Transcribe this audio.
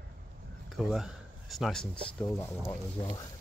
Cool there. It's nice and still, that water as well.